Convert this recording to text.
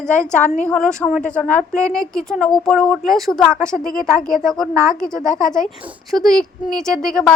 যায়, জার্নি হলো সময়টা চলে। আর প্লেনে কিছু না, উপরে উঠলে শুধু আকাশের দিকে তাকিয়ে তখন না কিছু দেখা যায়, শুধু নিচের দিকে।